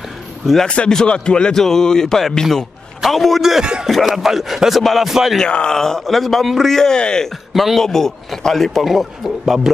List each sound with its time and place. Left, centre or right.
0.7 s speech: left
1.5 s a man's voice: centre
5.4 s a man's voice: centre
7.5 s a man's voice: centre